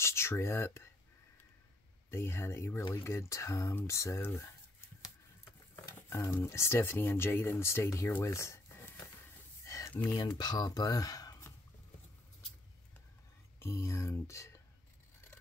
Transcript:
Trip. They had a really good time. So Stephanie and Jaden stayed here with me and Papa. And